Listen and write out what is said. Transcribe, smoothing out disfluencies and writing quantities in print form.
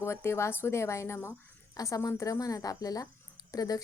भगवते वासुदेवाय नमः असा मंत्र म्हणत आपल्याला प्रदक्षिणा.